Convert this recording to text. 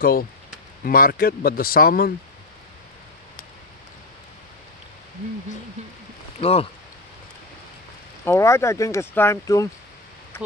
Market, but the salmon. No. All right, I think it's time to